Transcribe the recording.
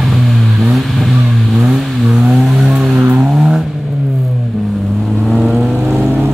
(no speech)